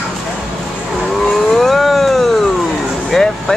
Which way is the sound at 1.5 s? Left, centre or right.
Centre.